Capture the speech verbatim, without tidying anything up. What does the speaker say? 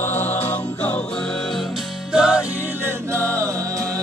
Kau da ilena.